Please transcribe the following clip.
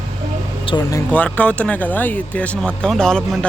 చూడండి, ఇంక వర్క్ అవుతున్నాయి కదా ఈ స్టేషన్ మొత్తం డెవలప్మెంట్.